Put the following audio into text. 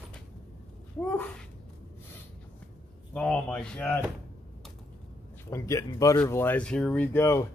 Woo. Oh my God. I'm getting butterflies. Here we go.